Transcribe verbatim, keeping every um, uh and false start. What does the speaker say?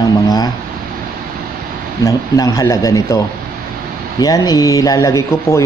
Mga ng, ng halaga nito. Yan, ilalagay ko po.